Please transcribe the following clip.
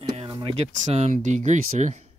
And I'm going to get some degreaser.